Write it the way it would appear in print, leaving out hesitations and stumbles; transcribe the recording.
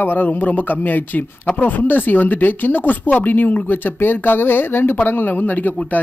வர ரொம்ப ரொம்ப கம்மியாயிடுச்சு. அப்புறம் சுந்தர் சி வந்துட்டு சின்ன குஷ்பு அப்படின்னு உங்களுக்கு வச்ச பேருக்காகவே 2 படங்கள் வந்து நடிக்க கொடுத்தாரு.